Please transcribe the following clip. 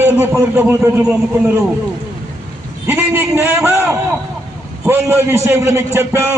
రూపాయలకు double bedroom అమ్ముకున్నారు. ఇది నీకు న్యాయమా? ఫోన్లో విషయం కూడా మీకు చెప్పాం.